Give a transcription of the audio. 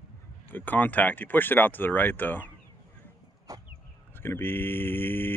Good contact. He pushed it out to the right though. It's going to be